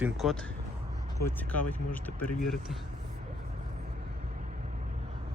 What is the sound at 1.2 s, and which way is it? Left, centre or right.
Speech, left.